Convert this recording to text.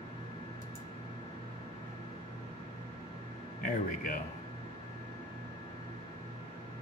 There we go.